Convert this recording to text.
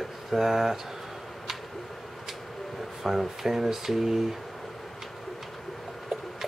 That. Final Fantasy.